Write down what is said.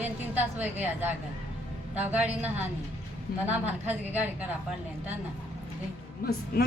2-3 तास वय गया जागा तेव्हा गाडी ना हानी, पण आम्हाला खाजगी गाडी करा पडले त्यांना. मस्त.